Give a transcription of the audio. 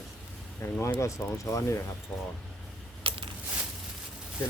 อย่างน้อยก็2ช้อนนี่แหละครับพอ